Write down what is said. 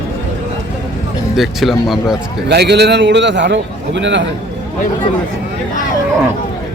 দেখছিলাম আমরা আজকে। গাই গেলে না উড়ে যাচ্ছে আরো হবে না।